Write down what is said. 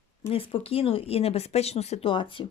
Неспокійну і небезпечну ситуацію.